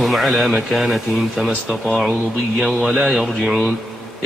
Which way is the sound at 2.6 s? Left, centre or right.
Centre.